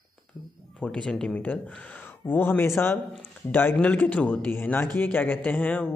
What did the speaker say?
40 centimetre, वो हमेशा diagonal के थ्रू होती है, ना कि ये क्या कहते हैं।